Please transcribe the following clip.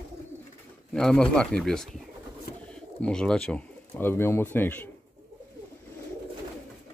Nie, ale ma znak niebieski. Może leciał, ale by miał mocniejszy.